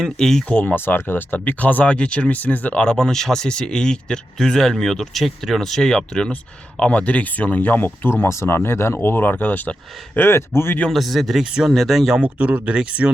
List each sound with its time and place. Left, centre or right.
0.0 s speech: centre
0.8 s speech: left
1.5 s speech: left
2.8 s speech: centre
5.2 s speech: centre
6.9 s speech: left
8.2 s speech: left
10.2 s speech: left
10.9 s speech: centre
12.2 s speech: right